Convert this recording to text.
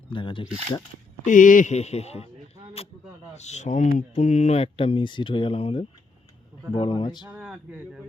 দেখা যাক হিটটা। এ হে হে হে, সম্পূর্ণ একটা মিস হিট হয়ে গেল আমাদের বড় মাছ।